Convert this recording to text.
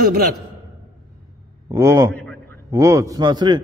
Брат. Во, вот, смотри.